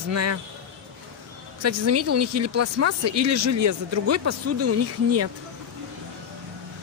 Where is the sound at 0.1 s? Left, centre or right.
Right.